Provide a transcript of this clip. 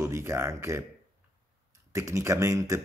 Lo dica anche tecnicamente.